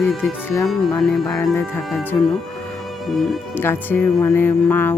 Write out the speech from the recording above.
দেখছিলাম মানে বারান্দায় থাকার জন্য গাছে মানে মা।